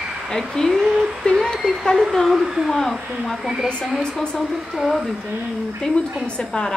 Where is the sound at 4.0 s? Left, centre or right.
Centre.